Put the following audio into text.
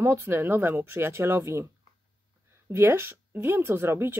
Pomocny nowemu przyjacielowi. Wiesz, wiem, co zrobić,